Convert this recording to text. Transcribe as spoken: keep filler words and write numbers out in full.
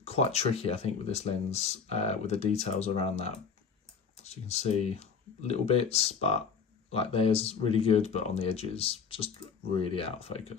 Quite tricky, I think, with this lens, uh, with the details around that. So you can see little bits, but like there's really good, but on the edges, just really out of focus.